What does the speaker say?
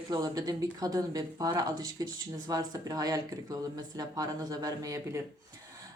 Olabilir. Dedim bir kadın bir para alışverişiniz varsa bir hayal kırıklığı olur. Mesela paranızı vermeyebilir.